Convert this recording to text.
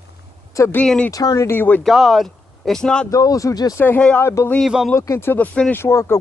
to be in eternity with God. It's not those who just say, hey, I believe, I'm looking to the finished work of